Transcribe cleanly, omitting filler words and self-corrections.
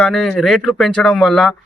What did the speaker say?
కానీ రేట్లు పెంచడం వల్ల.